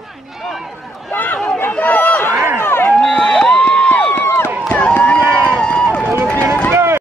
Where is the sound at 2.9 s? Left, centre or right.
Centre.